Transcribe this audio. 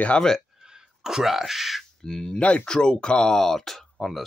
You have it. Crash Nitro Kart on the